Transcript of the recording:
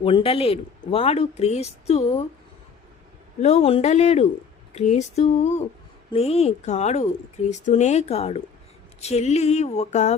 ఉండలేడు. వాడు క్రీస్తులో ఉండలేడు. క్రీస్తుని కాడు, క్రీస్తునే కాడు. చెల్లి ఒక.